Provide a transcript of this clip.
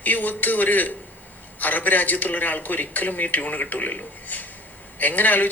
ഈ ഓത്ത് ഒരു അറബ് രാജ്യത്തുള്ള ഒരാൾക്ക് ഒരിക്കലും ഈ ട്യൂണ് കിട്ടൂലല്ലോ. എങ്ങനെ ആലോചിച്ച്.